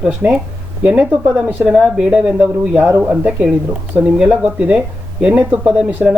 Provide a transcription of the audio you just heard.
ಪ್ರಶ್ನೆ, ಎಣ್ಣೆ ತುಪ್ಪದ ಮಿಶ್ರಣ ಬೇಡವೆಂದವರು ಯಾರು ಅಂತ ಕೇಳಿದರು. ಸೊ ನಿಮಗೆಲ್ಲ ಗೊತ್ತಿದೆ, ಎಣ್ಣೆ ತುಪ್ಪದ ಮಿಶ್ರಣ.